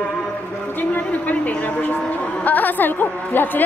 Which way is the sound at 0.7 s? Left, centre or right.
Left.